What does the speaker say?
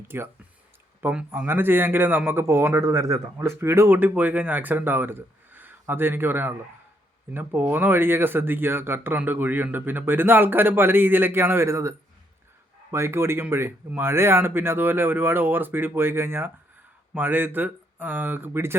നിൽക്കുക. അപ്പം അങ്ങനെ ചെയ്യാമെങ്കിലേ നമുക്ക് പോകേണ്ടടുത്ത് നേരത്തെ എത്താം. നമ്മൾ സ്പീഡ് കൂട്ടി പോയി കഴിഞ്ഞാൽ ആക്സിഡന്റ് ആവരുത്, അതെനിക്ക് പറയാനുള്ളൂ. പിന്നെ പോകുന്ന വഴിയൊക്കെ ശ്രദ്ധിക്കുക, ഗട്ടറുണ്ട്, കുഴിയുണ്ട്. പിന്നെ വരുന്ന ആൾക്കാർ പല രീതിയിലൊക്കെയാണ് വരുന്നത് ബൈക്ക് ഓടിക്കുമ്പോഴേ. മഴയാണ്, പിന്നെ അതുപോലെ ഒരുപാട് ഓവർ സ്പീഡിൽ പോയി കഴിഞ്ഞാൽ മഴയത്ത് പിടിച്ച.